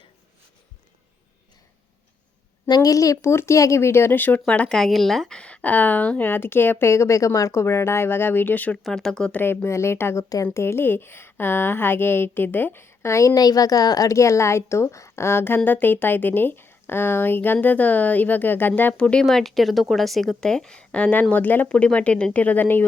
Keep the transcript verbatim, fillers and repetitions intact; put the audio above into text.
ನನಗಿಲ್ಲಿ ಪೂರ್ತಿಯಾಗಿ ವೀಡಿಯೋನ ಶೂಟ್ ಮಾಡೋಕ್ಕಾಗಿಲ್ಲ, ಅದಕ್ಕೆ ಬೇಗ ಬೇಗ ಮಾಡ್ಕೊಬಿಡೋಣ, ಇವಾಗ ವೀಡಿಯೋ ಶೂಟ್ ಮಾಡ್ತಾ ಕೂತ್ರೆ ಲೇಟ್ ಆಗುತ್ತೆ ಅಂತೇಳಿ ಹಾಗೆ ಇಟ್ಟಿದ್ದೆ. ಇನ್ನು ಇವಾಗ ಅಡುಗೆ ಎಲ್ಲ ಆಯಿತು. ಗಂಧ ತೇಯ್ತಾ ಇದ್ದೀನಿ. ಈ ಗಂಧದ ಇವಾಗ ಗಂಧ ಪುಡಿ ಮಾಡಿಟ್ಟಿರೋದು ಕೂಡ ಸಿಗುತ್ತೆ. ನಾನು ಮೊದಲೆಲ್ಲ ಪುಡಿ ಮಾಡಿಟ್ಟಿರೋದನ್ನೇ.